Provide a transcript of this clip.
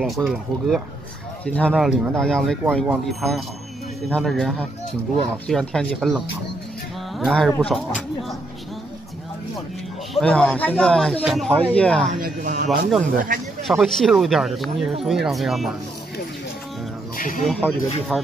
老霍的老霍哥，今天呢，领着大家来逛一逛地摊啊。今天的人还挺多啊，虽然天气很冷啊，人还是不少啊。哎呀，现在想淘一件完整的、稍微细路一点的东西是非常非常难的。老霍哥好几个地摊。